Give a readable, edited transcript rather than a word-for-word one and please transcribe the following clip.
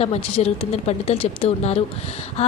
మంచి జరుగుతుందని పండితులు చెప్తూ ఉన్నారు.